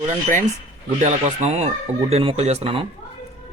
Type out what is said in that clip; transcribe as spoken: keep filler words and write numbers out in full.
చూడండి ఫ్రెండ్స్, గుడ్డు ఎలా వస్తున్నాము. ఒక గుడ్డు ఎన్ని ముక్కలు చేస్తున్నాను.